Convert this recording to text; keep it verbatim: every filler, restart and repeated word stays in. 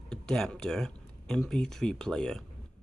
Adapter M P three player.